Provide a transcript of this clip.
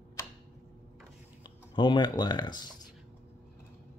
Home at Last.